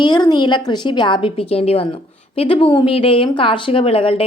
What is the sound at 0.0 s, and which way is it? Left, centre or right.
A woman's voice, centre.